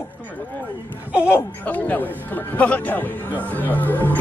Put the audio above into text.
Come here. Oh, that way. Come here. That way. Yeah.